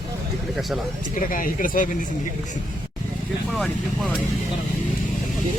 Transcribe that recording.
तिकडे कशाला? तिकडे काय, इकडे सोयाबीन दिसून इकडे. पिंपळवाडी, पिंपळवाडी.